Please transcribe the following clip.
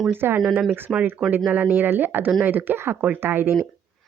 ಹುಣಸೆ ಹಣ್ಣನ್ನು ಮಿಕ್ಸ್ ಮಾಡಿ ಇಟ್ಕೊಂಡಿದ್ನಲ್ಲ ನೀರಲ್ಲಿ, ಅದನ್ನು ಇದಕ್ಕೆ ಹಾಕ್ಕೊಳ್ತಾ ಇದ್ದೀನಿ.